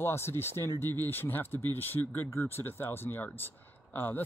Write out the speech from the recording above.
Velocity standard deviation have to be to shoot good groups at 1,000 yards? That's